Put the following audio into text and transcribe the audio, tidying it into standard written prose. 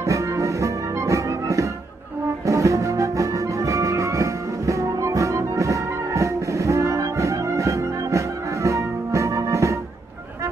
(no speech)